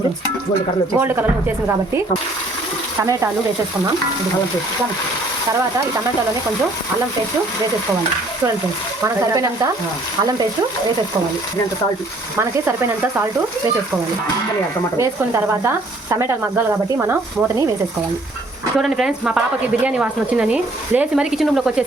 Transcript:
Gold colour. Gold colour వచ్చేసింది కాబట్టి టమాటాలు వేసేసుకున్నాం. అల్లం పేస్ట్. తర్వాత ఈ టమాటాలోనే కొంచెం అల్లం పేస్ట్ వేసేసుకోవాలి. చూడండి ఫ్రెండ్స్, మనకు సరిపోయినంత అల్లం పేస్ట్ వేసేసుకోవాలి. తగినంత సాల్ట్. మనకి సరిపోయినంత సాల్ట్ వేసేసుకోవాలి. టమాటా. వేసుకున్న తర్వాత టమాటాలు మగ్గాలి కాబట్టి మనం మూతని వేసేసుకోవాలి. చూడండి ఫ్రెండ్స్, మా పాపకి బిర్యానీ వాసన వచ్చిందని లేచి మరి కిచెన్ రూమ్లోకి.